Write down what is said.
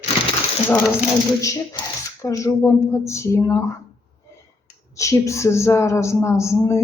Зараз знайду чек, скажу вам по цінах. Чіпси зараз на знижку.